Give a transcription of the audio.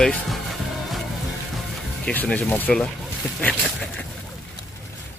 Geweest. Kirsten is hem aan het vullen.